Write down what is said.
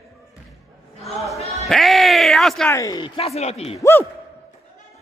Hey, Ausgleich! Klasse, Lotti! Woo!